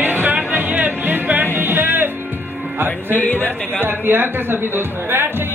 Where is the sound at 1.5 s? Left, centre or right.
Right.